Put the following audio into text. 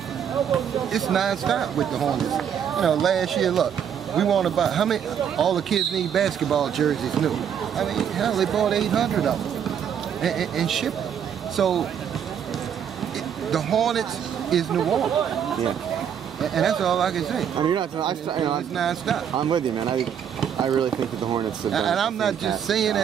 It's nonstop with the Hornets. You know, last year, look, we want about how many? All the kids need basketball jerseys new. I mean, hell, they bought 800 of them and shipped them. So the Hornets is New Orleans. Yeah. And that's all I can say. I mean, you're not. It's nonstop. I'm with you, man. I really think that the Hornets have done. And I'm not just saying that.